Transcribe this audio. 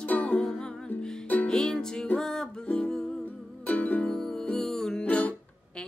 Worn into a blue note.